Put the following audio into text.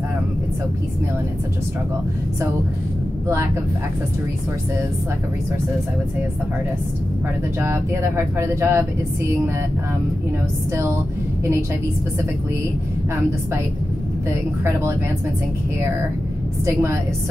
It's so piecemeal and it's such a struggle. So lack of access to resources, lack of resources, I would say, is the hardest part of the job. The other hard part of the job is seeing that, still in HIV specifically, despite the incredible advancements in care, stigma is so